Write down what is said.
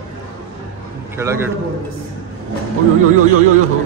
ಕೆಳಗೆ. ಅಯ್ಯೋ ಅಯ್ಯೋ ಅಯ್ಯೋ ಅಯ್ಯೋ.